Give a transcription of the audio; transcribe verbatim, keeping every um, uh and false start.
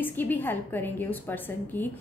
इसकी भी हेल्प करेंगे उस पर्सन की।